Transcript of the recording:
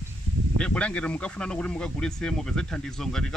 Ndiye bulangeti mukafuna kuti mukagulitse mupeze thandizo ngati.